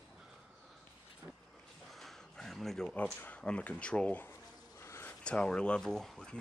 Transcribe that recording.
All right, I'm going to go up on the control tower level with